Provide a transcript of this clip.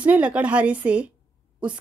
उसने लकड़हारे से।